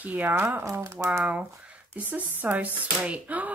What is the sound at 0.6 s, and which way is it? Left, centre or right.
Speech, right.